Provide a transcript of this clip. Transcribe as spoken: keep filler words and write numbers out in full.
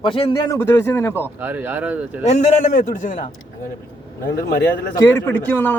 പക്ഷെ എന്തിനാണ് ഉപദ്രവിച്ചത്? ആര് ആരാ ചെയ്തത്? എന്തിനാ എന്റെ മേത്ത് പിടിച്ചതിനാ? അങ്ങനെ പിടിക്കും. ഞങ്ങളുടെ മര്യാദ. കേറി പിടിക്കുമെന്നാണ്.